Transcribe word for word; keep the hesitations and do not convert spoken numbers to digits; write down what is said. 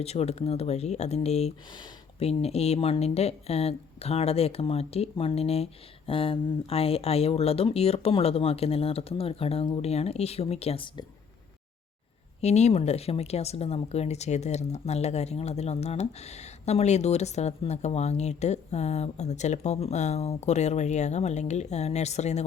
ഒഴിച്ചു കൊടുക്കുന്നത് വഴി അതിന്റെ പിന്നെ ഈ മണ്ണിന്റെ ഗാഢതയൊക്കെ മാറ്റി മണ്ണിനെ അയവുള്ളതും ഈർപ്പമുള്ളതുമാക്കി നിലനിർത്തുന്ന ഒരു ഘടകം കൂടിയാണ് ഈ ഹ്യൂമിക് ആസിഡ്. ഇനിയുമുണ്ട് ഹ്യൂമിക് ആസിഡ് നമുക്ക് വേണ്ടി ചെയ്തു തരുന്ന നല്ല കാര്യങ്ങൾ. അതിലൊന്നാണ് നമ്മൾ ഈ ദൂര സ്ഥലത്തു നിന്നൊക്കെ വാങ്ങിയിട്ട്, അത് ചിലപ്പം കൊറിയർ വഴിയാകാം, അല്ലെങ്കിൽ നഴ്സറിയിൽ നിന്ന്.